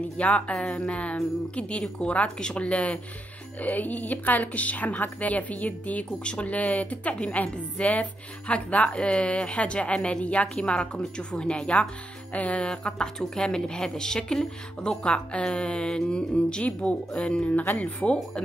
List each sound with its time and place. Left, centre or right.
0.2 s a woman's voice: left
3.6 s a woman's voice: left
12.3 s a woman's voice: left
12.6 s a woman's voice: left
17.6 s a woman's voice: left
18.0 s a woman's voice: left